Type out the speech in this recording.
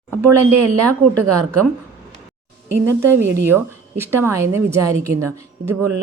അപ്പോൾ എന്റെ എല്ലാ കൂട്ടുകാർക്കും ഇന്നത്തെ വീഡിയോ ഇഷ്ടമായെന്ന് വിചാരിക്കുന്നു. ഇതുപോലുള്ള.